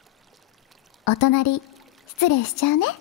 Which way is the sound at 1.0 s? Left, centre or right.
Left.